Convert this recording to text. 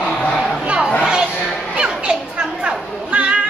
老黑又经参照那。